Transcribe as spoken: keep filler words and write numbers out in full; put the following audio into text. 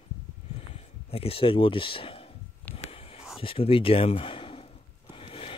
Like I said, we'll just just gonna be gem.